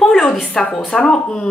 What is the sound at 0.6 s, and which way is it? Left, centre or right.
Speech, left.